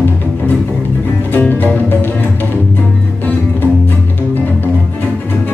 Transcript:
(no speech)